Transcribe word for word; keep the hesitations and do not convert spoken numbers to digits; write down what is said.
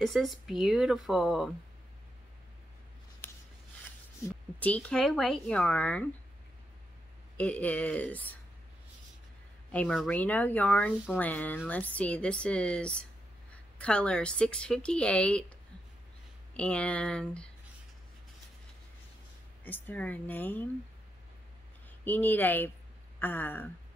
This is beautiful. D K weight yarn. It is a merino yarn blend. Let's see, this is color six fifty-eight, and is there a name? You need a uh,